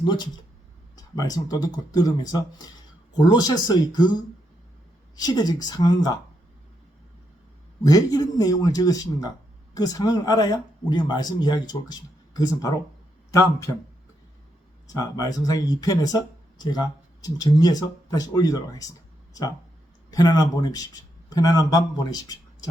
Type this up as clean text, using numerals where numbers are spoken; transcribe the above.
놓칩니다. 자, 말씀을 또 듣고 들으면서 골로새서의 그 시대적 상황과 왜 이런 내용을 적으시는가, 그 상황을 알아야 우리는 말씀 이해하기 좋을 것입니다. 그것은 바로 다음 편. 자, 말씀상의 2편에서 제가 지금 정리해서 다시 올리도록 하겠습니다. 자, 편안한 보내십시오. 편안한 밤 보내십시오. 자.